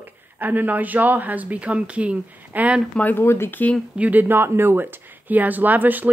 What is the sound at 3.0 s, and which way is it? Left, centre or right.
Speech, left.